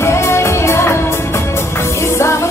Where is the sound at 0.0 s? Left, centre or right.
Left.